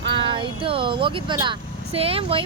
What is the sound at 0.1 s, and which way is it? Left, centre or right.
Speech, centre.